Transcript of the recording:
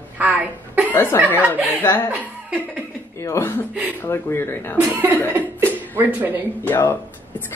Hi. That's my hair look like that. Ew. I look weird right now. We're twinning. Yo, it's